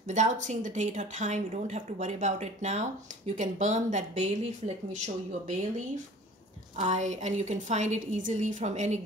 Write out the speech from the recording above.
Without seeing the date or time, you don't have to worry about it now. You can burn that bay leaf. Let me show you a bay leaf. And you can find it easily from any